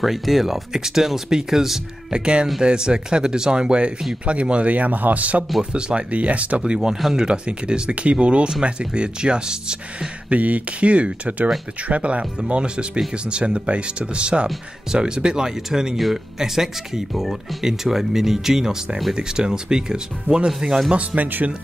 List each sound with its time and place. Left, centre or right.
0.0 s speech: centre
2.1 s speech: right
5.6 s speech: right
6.6 s speech: centre
10.3 s speech: right; by 20.8 s centre
20.9 s speech: right